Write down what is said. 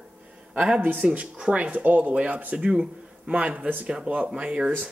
I have these things cranked all the way up, so do mind that this is going to blow up my ears.